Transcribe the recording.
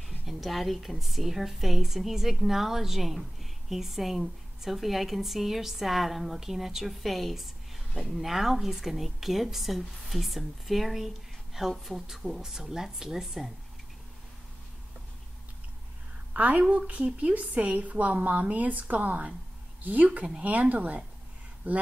And Daddy can see her face, and he's acknowledging. He's saying, Sophie, I can see you're sad. I'm looking at your face. But now he's going to give Sophie some very helpful tools. So let's listen. I will keep you safe while Mommy is gone. You can handle it.